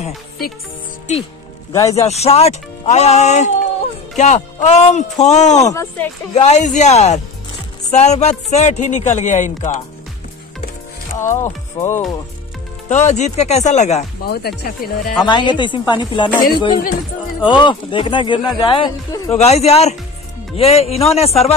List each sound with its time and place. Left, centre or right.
1.7 s speech: centre
2.0 s speech: left
5.7 s speech: centre
6.3 s speech: left
11.4 s speech: centre
12.8 s speech: left
15.2 s speech: centre